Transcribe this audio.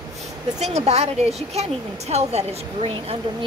The thing about it is you can't even tell that it's green underneath.